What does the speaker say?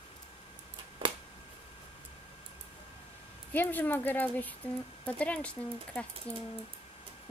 Wiem, że mogę robić w tym podręcznym craftingu.